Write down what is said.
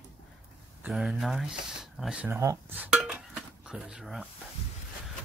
Go nice, nice and hot. Close her up.